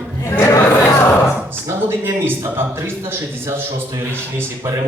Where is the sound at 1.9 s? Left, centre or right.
Right.